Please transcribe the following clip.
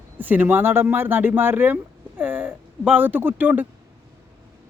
Cinema നടന്മാർ നടിമാരുടെയും ഭാഗത്ത് കുറ്റമുണ്ട്.